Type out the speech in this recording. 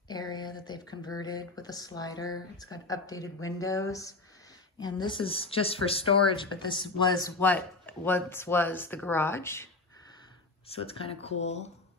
Area that they've converted with a slider. It's got updated windows. And this is just for storage, but this was what once was the garage. So it's kind of cool.